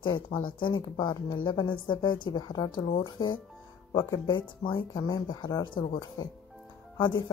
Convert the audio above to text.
حطيت معلقتين كبار من اللبن الزبادي بحرارة الغرفة وكباية مي كمان بحرارة الغرفة. هضيف.